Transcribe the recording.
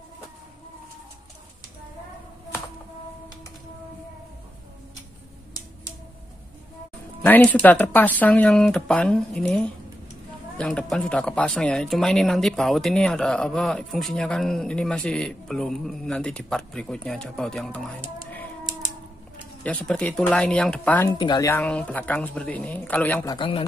Nah, ini sudah terpasang yang depan ini. Yang depan sudah kepasang ya. Cuma ini nanti baut ini ada apa fungsinya kan, ini masih belum, nanti di part berikutnya aja baut yang tengah ini. Ya seperti itulah ini yang depan, tinggal yang belakang seperti ini. Kalau yang belakang nanti.